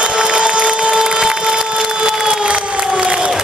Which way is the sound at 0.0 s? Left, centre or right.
Right.